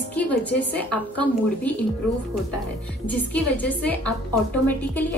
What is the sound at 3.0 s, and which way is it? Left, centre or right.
A woman's voice, centre.